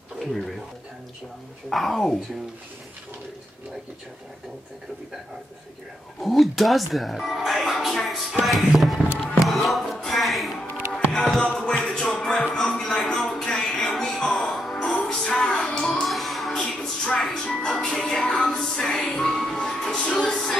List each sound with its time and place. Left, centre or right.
0.2 s speech: centre
1.7 s speech: centre
6.2 s speech: centre
10.9 s music: centre
11.4 s music: left
12.9 s a sound: centre
13.5 s music: centre
14.5 s music: centre
15.0 s music: centre
16.5 s speech: centre
18.4 s music: centre